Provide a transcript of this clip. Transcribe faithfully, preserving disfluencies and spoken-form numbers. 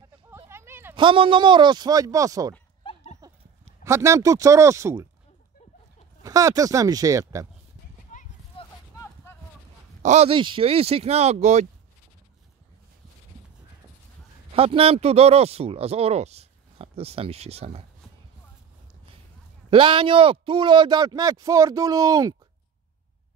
Ha mondom, orosz vagy, baszod. Hát nem tudsz oroszul. Hát ezt nem is értem. Az is jó, iszik, ne aggódj. Hát nem tud oroszul, az orosz. Hát ezt nem is hiszem el. Lányok, túloldalt megfordulunk!